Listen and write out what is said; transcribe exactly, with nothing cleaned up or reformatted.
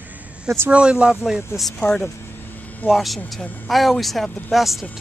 It's really lovely at this part of Washington. I always have the best of